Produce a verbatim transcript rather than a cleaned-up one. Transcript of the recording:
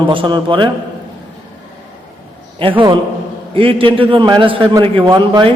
বসানোর পরে এখন এই ten to the minus five মানে কি ওয়ান বাই।